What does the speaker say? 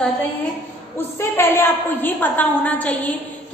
कर रहे हैं उससे पहले आपको ये पता होना चाहिए।